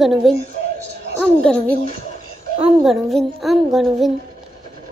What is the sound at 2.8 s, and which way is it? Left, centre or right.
A woman's voice, centre.